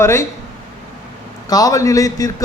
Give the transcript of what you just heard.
வரை காவல் நிலையத்திற்கு.